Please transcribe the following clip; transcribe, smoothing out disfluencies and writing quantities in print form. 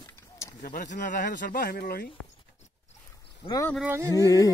Se parece un naranjero salvaje, míralo ahí. No, no, míralo aquí.